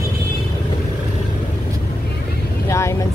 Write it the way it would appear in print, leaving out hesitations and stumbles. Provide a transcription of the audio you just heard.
Rồi mình.